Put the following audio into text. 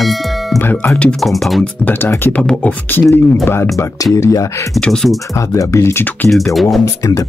Bioactive compounds that are capable of killing bad bacteria. It also has the ability to kill the worms and the